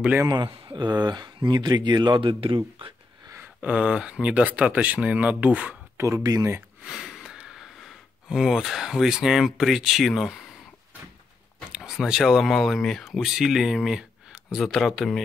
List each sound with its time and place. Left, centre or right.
0.3 s speech: right
3.6 s speech: centre
5.9 s speech: right
6.8 s speech: centre
11.7 s speech: centre